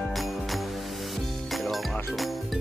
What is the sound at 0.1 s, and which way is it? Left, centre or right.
Music, centre.